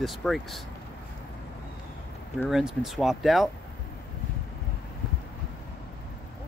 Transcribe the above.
Disc brakes. Rear end's been swapped out.